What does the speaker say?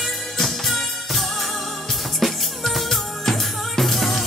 (no speech)